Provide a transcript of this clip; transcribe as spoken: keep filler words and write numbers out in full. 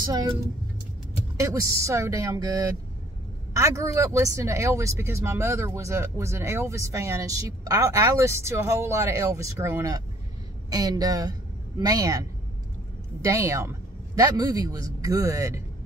So, it was so damn good. I grew up listening to Elvis because my mother was a was an Elvis fan, and she I, I listened to a whole lot of Elvis growing up. And uh, man, damn, that movie was good.